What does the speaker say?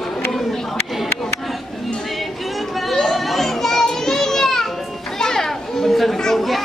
មិនសិនកូន។